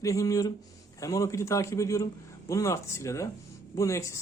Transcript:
Lehimliyorum. Hemen o pili takip ediyorum. Bunun artısıyla da bunun eksisi.